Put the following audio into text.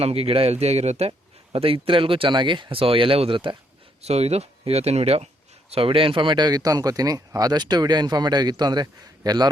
ನಮಗೆ ಗಿಡ ಹೆಲ್ತಿಯಾಗಿರುತ್ತೆ ಮತ್ತು ಇತ್ರೆಲ್ಗೂ ಚೆನ್ನಾಗಿ ಎಲೆ ಉದುರುತ್ತೆ. ಇದು ಇವತ್ತಿನ video. Video informative ಆಗಿತ್ತು ಅನ್ಕೋತೀನಿ. ಆದಷ್ಟು ವಿಡಿಯೋ ಇನ್ಫಾರ್ಮೇಟಿವ್ ಆಗಿತ್ತು ಅಂದರೆ ಎಲ್ಲರೂ.